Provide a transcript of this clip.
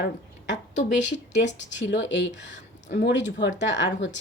কারণ এত বেশি টেস্ট ছিল এই মরিচ ভর্তা আর হচ্ছে।